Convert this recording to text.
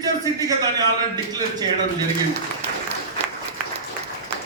సిటీగా దాన్ని already declare చేయడం జరిగింది.